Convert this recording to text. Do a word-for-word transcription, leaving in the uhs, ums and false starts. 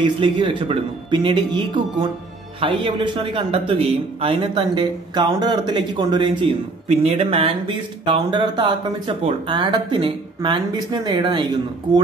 സ്പേസിലേക്ക് രക്ഷപ്പെടുന്നു. പിന്നീട് ഈ cocoon high evolutionary കണ്ടെത്തുകയും അതിനെ തന്റെ കൗണ്ടർ എർത്തിലേക്ക് കൊണ്ടുവരികയും ചെയ്യുന്നു. പിന്നീട് മാൻ beast counter earth ആക്രമിച്ചപ്പോൾ ആഡത്തിനെ മാൻ ബീസ്റ്റിനെ നേരിടാൻ അയക്കുന്നു.